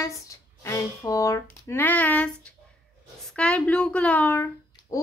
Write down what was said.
N for nest. Sky blue color.